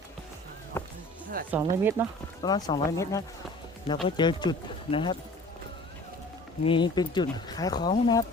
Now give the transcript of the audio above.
200 เมตรเนาะประมาณ 200 เมตรนะ เราก็เจอจุดนะครับ นี่เป็นจุดขายของนะครับ